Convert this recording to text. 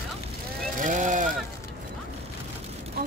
네.